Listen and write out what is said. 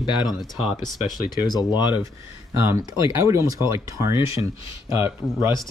Bad on the top, especially too. There's a lot of like I would almost call it like tarnish and rust.